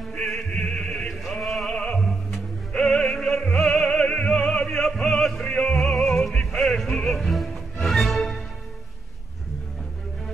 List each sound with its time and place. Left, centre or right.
0.2 s chant: centre
1.7 s music: centre
4.3 s opera: centre
5.5 s music: centre
7.1 s music: centre